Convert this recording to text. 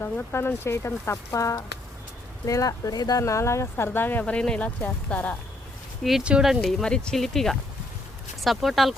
దొంగతనం చేయటం తప్ప లేదా నాలాగా సరదాగా ఎవరైనా ఇలా చేస్తారా? వీడు చూడండి మరి చిలిపిగా సపోటాలు.